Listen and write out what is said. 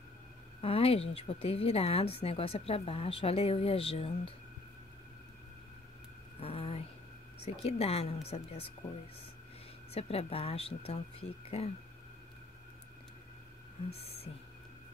Ai, gente, botei virado, esse negócio é pra baixo, olha eu viajando. Ai, isso aqui dá, não saber as coisas. Isso é pra baixo, então fica assim.